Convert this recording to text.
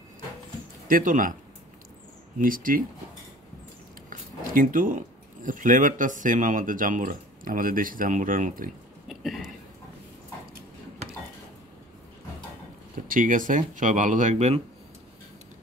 তেতো না, মিষ্টি, কিন্তু ফ্লেভারটা সেম আমাদের জাম্বুরা, আমাদের দেশি জাম্বুরার মতোই। তো ঠিক আছে, সবাই ভালো থাকবেন।